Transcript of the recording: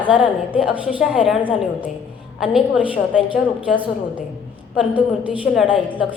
आजाराने ते अक्षरशः हैराण झाले होते. अनेक वर्ष त्यांच्यावर उपचार सुरू होते. परंतु मृत्यूशी लढाईत.